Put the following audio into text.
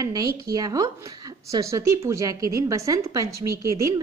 नहीं किया हो, सरस्वती पूजा के दिन, बसंत पंचमी के दिन।